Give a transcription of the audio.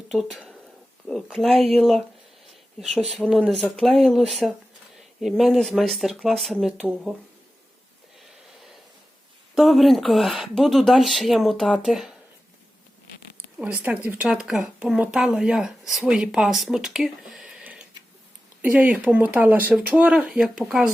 Тут клеїла, і щось воно не заклеїлося, і в мене з майстер-класами туго. Добренько, буду далі я мотати. Ось так, дівчатка, помотала я свої пасмочки. Я їх помотала ще вчора, як показувала.